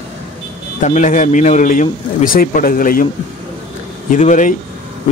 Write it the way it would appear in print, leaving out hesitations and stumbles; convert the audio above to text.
தமிழக மீனவர்களையும் விசைப்படகுகளையும் இதுவரை.